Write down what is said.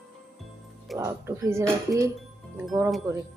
পোলাও একটু ফ্রিজে রাখি, গরম করি।